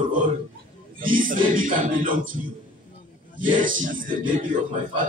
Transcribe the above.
This baby can belong to you. Yet she is the baby of my father.